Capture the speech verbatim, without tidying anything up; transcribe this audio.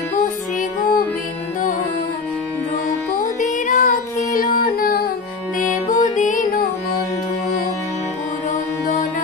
শ্রী গোবিন্দ, দ্রৌপদী রাখিল নাম দেব দীনবন্ধু। পুরন্দর।